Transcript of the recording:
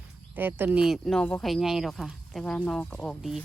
แต่ต้นนี้หน่อบ่ค่อยใหญ่ดอกค่ะ แต่ว่าหน่อก็ออกดี